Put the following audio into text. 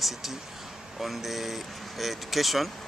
ICT on the education.